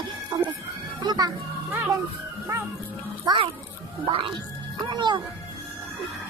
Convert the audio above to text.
Ano pa? Bar. Bar. Bar. Bar. Ano yun?